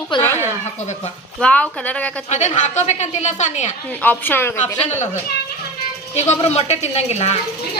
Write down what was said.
ಹಾಕೋಬೇಕು. Wow, colour ಆಗಾಕತ್ತಿ. ಅದೇನ್ ಹಾಕೋಬೇಕಂತಿಲ್ಲ Sania. Option ಒಳಗೆ. ಆಪ್ಷನಲ್ ಅದು. ಈಗ ಒಬ್ರು ಮೊಟ್ಟೆ ತಿನ್ನಂಗಿಲ್ಲ.